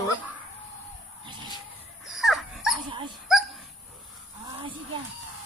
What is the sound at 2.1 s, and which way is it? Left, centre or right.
Dog, centre.